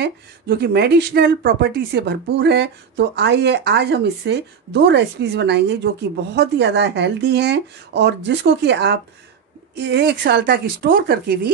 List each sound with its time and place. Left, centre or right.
0.0 s speech: right